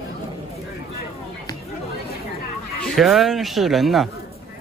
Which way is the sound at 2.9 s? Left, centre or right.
Centre.